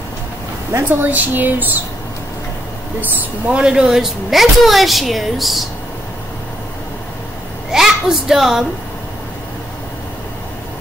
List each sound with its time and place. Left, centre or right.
0.7 s a woman's voice: right
3.0 s a woman's voice: right
3.5 s speech: centre
7.7 s a child's voice: centre